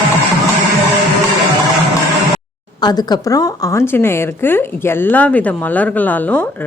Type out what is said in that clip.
அதுக்கப்புறம் ஆஞ்சநேயருக்கு எல்லா வித மலர்களாலும்.